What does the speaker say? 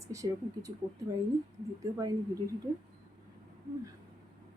আজকে সেরকম কিছু করতে পারিনি, দিতেও পারিনি ভিডিও টিডিও।